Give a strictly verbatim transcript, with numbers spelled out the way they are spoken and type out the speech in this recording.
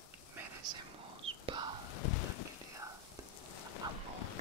Merecemos paz, tranquilidad, amor.